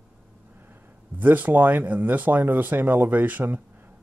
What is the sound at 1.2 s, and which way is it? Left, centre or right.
Speech, right.